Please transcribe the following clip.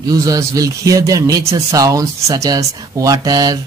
Users will hear their nature sounds such as water,